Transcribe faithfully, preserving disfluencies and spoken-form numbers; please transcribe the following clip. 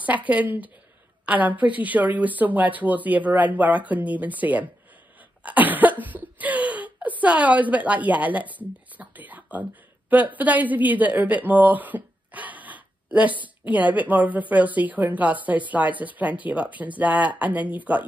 Second, and I'm pretty sure he was somewhere towards the other end where I couldn't even see him. So I was a bit like, yeah, let's, let's not do that one. But for those of you that are a bit more, less, you know, a bit more of a thrill seeker in regards to those slides, there's plenty of options there. And then you've got